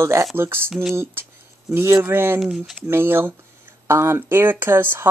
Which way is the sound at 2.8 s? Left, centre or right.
Right.